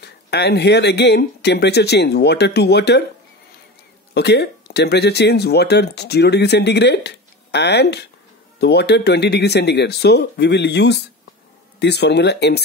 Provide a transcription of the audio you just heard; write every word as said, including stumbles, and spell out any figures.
And here again temperature change, water to water. Okay, temperature change, water zero degree centigrade and the water twenty degree centigrade. So we will use this formula M C.